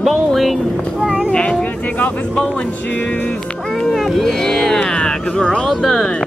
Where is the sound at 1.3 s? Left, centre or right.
Left.